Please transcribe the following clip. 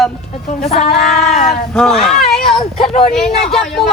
Waalaikumsalam. Ha. Ayo, kero ni ngajak.